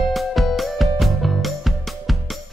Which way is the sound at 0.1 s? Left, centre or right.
Centre.